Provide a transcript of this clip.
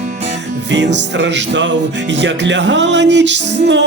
Він страждав, як лягала ніч знов.